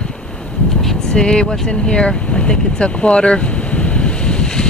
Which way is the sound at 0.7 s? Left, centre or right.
Centre.